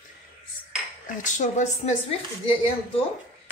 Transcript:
هاد الشوربة السماسويخ ديال الدور.